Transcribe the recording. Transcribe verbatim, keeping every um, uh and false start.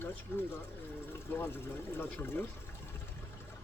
İlaç, bunun da e, doğal bir ilaç oluyor.